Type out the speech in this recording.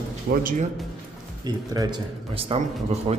Лоджія. І третє, ось там виходить.